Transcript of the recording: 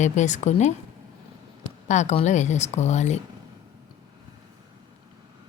వేపేసుకుని పాకంలో వేసేసుకోవాలి.